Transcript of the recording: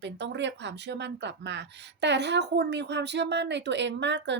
เป็นต้องเรียกความเชื่อมั่นกลับมา แต่ถ้าคุณมีความเชื่อมั่นในตัวเองมากเกิน